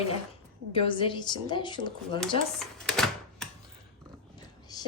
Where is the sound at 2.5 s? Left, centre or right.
Centre.